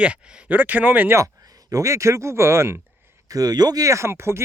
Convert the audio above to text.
예, 이렇게 놓으면요. 요게 결국은 그 여기 한 포기.